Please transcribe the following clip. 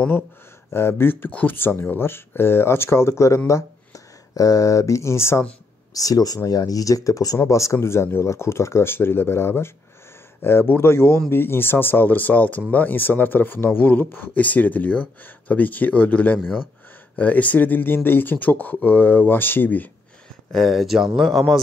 Onu büyük bir kurt sanıyorlar. Aç kaldıklarında bir insan silosuna, yani yiyecek deposuna baskın düzenliyorlar kurt arkadaşlarıyla beraber. Burada yoğun bir insan saldırısı altında insanlar tarafından vurulup esir ediliyor. Tabii ki öldürülemiyor. Esir edildiğinde ilkin çok vahşi bir canlı ama